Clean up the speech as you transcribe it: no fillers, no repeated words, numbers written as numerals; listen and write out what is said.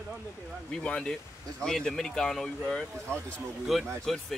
Rewind it. We in Dominicano, you heard. It's hard to smoke weed. Good fish.